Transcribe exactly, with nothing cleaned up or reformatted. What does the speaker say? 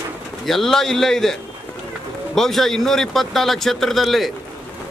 ಎಲ್ಲ ಇಲ್ಲೇ ಇದೆ. ಬಹುಶಃ ಇನ್ನೂರ ಇಪ್ಪತ್ನಾಲ್ಕು ಕ್ಷೇತ್ರದಲ್ಲಿ.